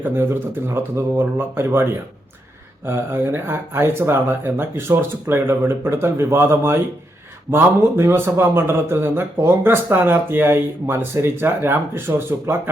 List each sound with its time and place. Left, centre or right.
0.0 s speech: right